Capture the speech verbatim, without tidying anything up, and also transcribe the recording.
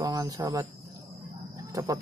Ruangan sahabat. Kita.